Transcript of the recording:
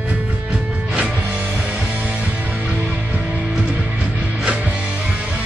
(no speech)